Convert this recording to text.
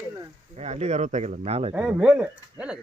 ಅಲ್ಲಿಗೆ 60 ಆಗಿಲ್ಲ, ಮ್ಯಾಲ ಐತೆ. ಮೇಲೆ.